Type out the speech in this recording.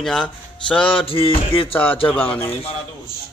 Sedikit saja Bang Anis.